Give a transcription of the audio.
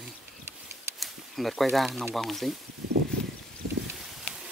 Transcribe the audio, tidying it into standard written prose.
Lật quay ra, lòng vòng dính.